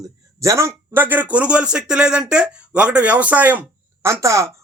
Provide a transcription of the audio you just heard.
జనం దగ్గర కొనుగోలు శక్తి లేదంటే ఒకటి వ్యవసాయం అంత.